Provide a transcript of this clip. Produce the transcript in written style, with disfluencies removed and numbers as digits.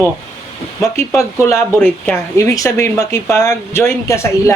Makipag-collaborate ka. Ibig sabihin, makipag-join ka sa ila.